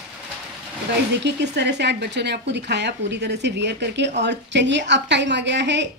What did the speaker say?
तो गाइस देखिए किस तरह से आज बच्चों ने आपको दिखाया पूरी तरह से वियर करके। और चलिए अब टाइम आ गया है।